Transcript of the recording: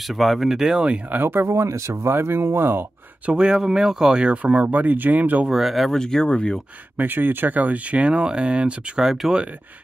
Surviving the Daily. I hope everyone is surviving well. So we have a mail call here from our buddy James over at Average Gear Review. Make sure you check out his channel and subscribe to it.